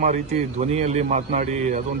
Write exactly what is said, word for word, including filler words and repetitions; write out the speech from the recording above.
ರೀತಿ ಧ್ವನಿಯಲ್ಲಿ ಮಾತನಾಡಿ ಅದೊಂದು.